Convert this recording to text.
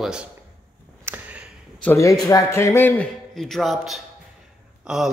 So the HVAC came in, he dropped